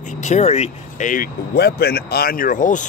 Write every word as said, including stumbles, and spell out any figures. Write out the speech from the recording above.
Carry a weapon on your holster.